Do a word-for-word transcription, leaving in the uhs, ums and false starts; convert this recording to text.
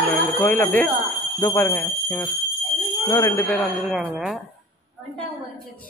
இந்த கோயில் அப்படியே இதோ பாருங்க, இன்னும் ரெண்டு பேர் வந்துருக்கானுங்க.